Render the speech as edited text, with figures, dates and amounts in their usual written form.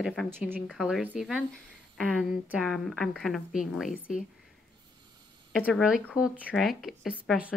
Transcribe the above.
If I'm changing colors even, and I'm kind of being lazy. It's a really cool trick, especially.